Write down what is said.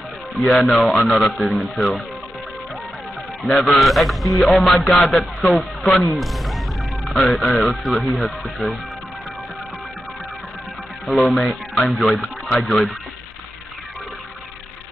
Yeah, no, I'm not updating until never. XD, oh my god, that's so funny. Alright, let's see what he has to say. Hello, mate. I'm Joyb. Hi, Joyb.